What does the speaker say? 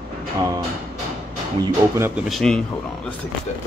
When you open up the machine, hold on, let's take a step back.